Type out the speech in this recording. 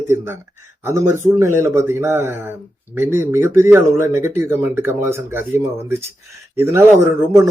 இருந்தாங்க. அந்த மாதிரி சூழ்நிலையில பார்த்தீங்கன்னா மிகப்பெரிய அளவில் நெகட்டிவ் கமெண்ட் கமல்ஹாசனுக்கு அதிகமாக வந்துச்சு. இதனால அவர் ரொம்ப